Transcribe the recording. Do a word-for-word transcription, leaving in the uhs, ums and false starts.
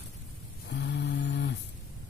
Hmm.